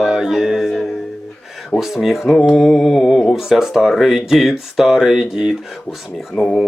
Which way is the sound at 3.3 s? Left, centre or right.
Centre.